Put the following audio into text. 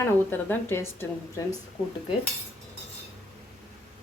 ஊற்றுறது தான் டேஸ்ட்டுங்க ஃப்ரெண்ட்ஸ் கூட்டுக்கு.